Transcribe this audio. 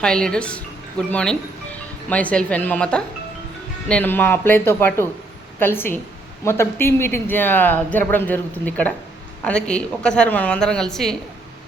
Hi leaders, good morning. Myself N Mamata. నేను మా అప్లైతో పాటు కలిసి మొత్తం టీమ్ మీటింగ్ జరపడం జరుగుతుంది ఇక్కడ. అందుకే ఒక్కసారి మనం అందరం కలిసి.